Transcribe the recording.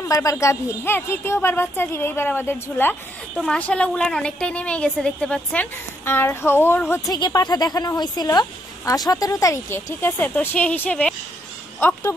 বারবার গাভীন, হ্যাঁ তৃতীয়বার বাচ্চা দিবে এইবার আমাদের ঝুলা। তো মাশাআল্লাহ উলান অনেকটাই নেমে গেছে দেখতে পাচ্ছেন। আর ওর হচ্ছে গিয়ে পাঠা দেখানো হয়েছিল 17 তারিখে, ঠিক আছে। তো সে হিসেবে অক্টোবর।